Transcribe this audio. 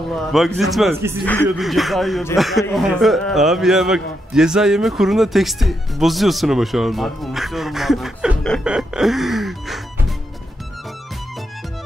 Bak lütfen. Maskesiz gidiyordun, ceza yiyordun. Abi ya bak, ceza yeme kuruna teksti bozuyorsun ama şu anda. Abi unutuyorum bazen.